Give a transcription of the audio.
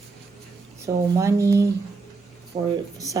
So, money for sa